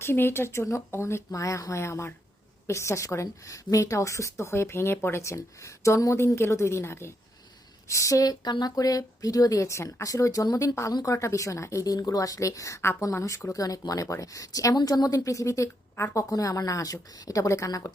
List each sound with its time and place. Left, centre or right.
0.0 s a woman's voice: left